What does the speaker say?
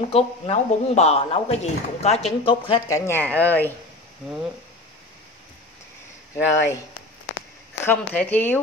Cút nấu bún bò, nấu cái gì cũng có trứng cút hết cả nhà ơi. Rồi không thể thiếu.